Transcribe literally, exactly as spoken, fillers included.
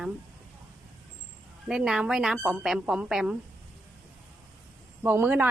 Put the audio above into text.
ำเล่นน้ำว่ายน้ำป๋อมแปมป๋อมแปม โบกมือหน่อย.